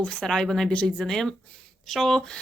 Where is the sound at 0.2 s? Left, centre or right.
Centre.